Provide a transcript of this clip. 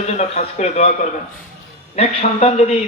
জন্য খাস করে দোয়া করবেন। নেক সন্তান যদি।